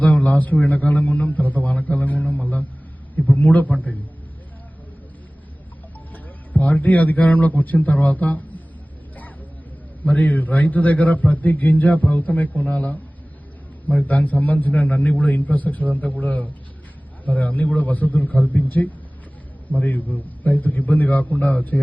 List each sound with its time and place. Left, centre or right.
0.0 s a man's voice: left
6.5 s a man's voice: left
10.0 s a man's voice: left